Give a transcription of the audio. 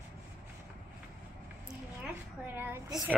And here's Pluto. This is